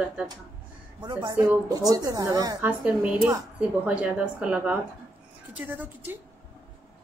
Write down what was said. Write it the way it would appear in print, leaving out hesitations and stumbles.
रहता था। सबसे वो बहुत लगाव, खासकर मेरे से बहुत ज़्यादा उसका लगाव था। किची दे दो किची।